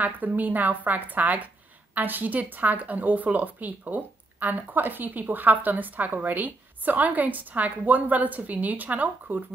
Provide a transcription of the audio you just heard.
The Me Now Frag tag, and she did tag an awful lot of people, and quite a few people have done this tag already. So I'm going to tag one relatively new channel called